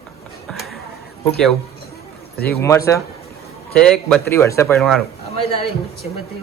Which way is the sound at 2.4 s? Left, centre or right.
Centre.